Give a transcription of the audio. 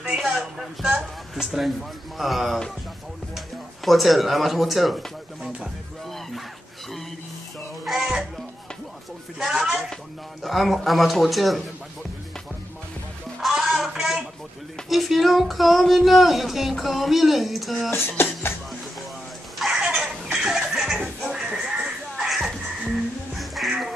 Te extraño. Hotel. I'm at hotel. Venga. I'm at hotel. If you don't call me now, you can call me later.